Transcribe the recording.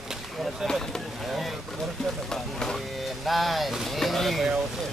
9, 80.